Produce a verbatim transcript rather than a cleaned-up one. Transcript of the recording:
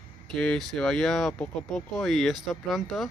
Que se vaya poco a poco y esta planta.